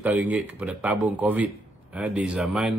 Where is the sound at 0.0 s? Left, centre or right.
Centre.